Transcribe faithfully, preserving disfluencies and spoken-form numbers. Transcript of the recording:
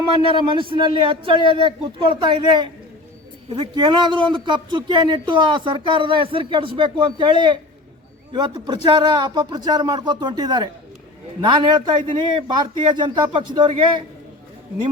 ಸಾಮಾನ್ಯರ ಮನಸ್ಸಿನಲ್ಲಿ ಅಚ್ಚಳಿಯದೆ ಕೂತ್ಕೊಳ್ತಾ ಇದೆ. ಇದಕ್ಕೇನಾದರೂ ಒಂದು ಕಪ್ಚುಕ್ಕಿಯನ್ನಿಟ್ಟು ಆ ಸರ್ಕಾರದ ಹೆಸರು ಕೆಡಿಸ್ಬೇಕು ಅಂತೇಳಿ ಇವತ್ತು ಪ್ರಚಾರ, ಅಪಪ್ರಚಾರ ಮಾಡ್ಕೋತ ಹೊಂಟಿದ್ದಾರೆ. ನಾನು ಹೇಳ್ತಾ ಇದ್ದೀನಿ ಭಾರತೀಯ ಜನತಾ ಪಕ್ಷದವ್ರಿಗೆ ನಿಮ್ಮ.